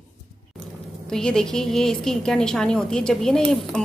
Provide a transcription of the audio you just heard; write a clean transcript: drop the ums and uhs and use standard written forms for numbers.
तो ये देखिए, ये इसकी क्या निशानी होती है, जब ये ना ये